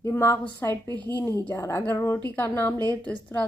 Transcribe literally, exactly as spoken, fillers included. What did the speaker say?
दिमाग उस साइड पे ही नहीं जा रहा। अगर रोटी का नाम लें तो इस तरह।